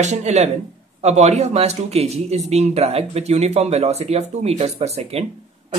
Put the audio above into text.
Question 11. A body of mass 2 kg is being dragged with uniform velocity of 2 meters per second.